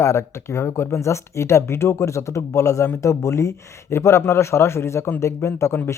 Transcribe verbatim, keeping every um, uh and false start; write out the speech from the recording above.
আর একটা কীভাবে করবেন, জাস্ট এটা ভিডিও করে যতটুকু বলা যায় আমি তো বলি। এরপর আপনারা সরাসরি যখন দেখবেন তখন বেশি।